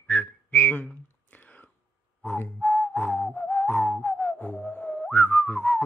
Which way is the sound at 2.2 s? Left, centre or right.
Left.